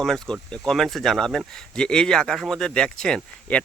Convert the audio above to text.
কমেন্টসে জানাবেন যে এই যে আকাশের মধ্যে দেখছেন।